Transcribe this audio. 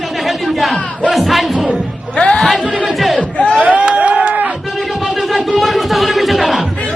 দেখে দিন যা, ওরা সাইন চোর, সাইন চুরি করছে। আপনাদেরকে বলতে চাই, তোমার গোস্ত চুরি করছে তারা।